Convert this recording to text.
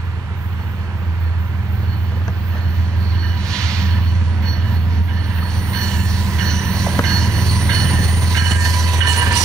(no speech)